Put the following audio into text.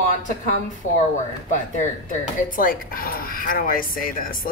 Want to come forward, but they're it's like, oh, how do I say this?